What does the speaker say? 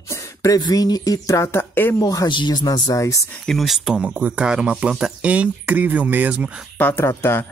Previne e trata hemorragias nasais e no estômago. Cara, uma planta incrível mesmo para tratar.